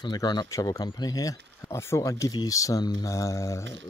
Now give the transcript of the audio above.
From the Grown Up Travel Company here. I thought I'd give you some